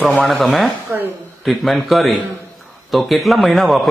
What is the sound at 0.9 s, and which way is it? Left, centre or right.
Speech, right.